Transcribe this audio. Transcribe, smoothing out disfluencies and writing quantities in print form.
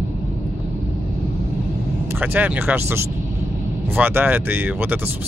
Хотя, мне кажется, что вода это и вот эта.